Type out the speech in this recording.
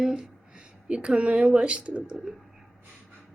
Yıkamaya başladım.